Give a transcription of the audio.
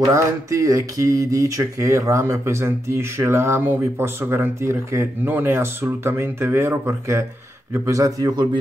E chi dice che il rame appesantisce l'amo, vi posso garantire che non è assolutamente vero, perché li ho pesati io col